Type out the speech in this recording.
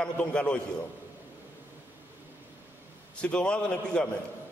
Κάνω τον καλόγερο. Στη βδομάδα πήγαμε.